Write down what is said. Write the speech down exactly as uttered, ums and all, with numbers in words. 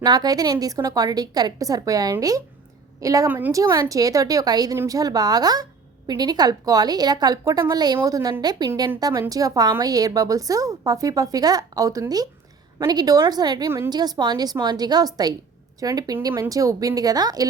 నాకైతే నేను తీసుకున్న క్వాంటిటీకి కరెక్ట్ సరిపోయాయండి. ఇలాగ మంచిగా మనం చేతోటి ఒక ఐదు నిమిషాలు బాగా పిండిని కలుపుకోవాలి. ఇలా కలుపుకోవటం వల్ల ఏమవుతుందంటే పిండి అంతా మంచిగా ఫామ్ అయ్యి air bubbles puffy పఫీగా అవుతుంది. మనకి డోనట్స్ అనేటివి మంచిగా స్పాంజీ స్పాంజీగా వస్తాయి. చూడండి, పిండి మంచిగా ఉబ్బింది కదా. ఇలా.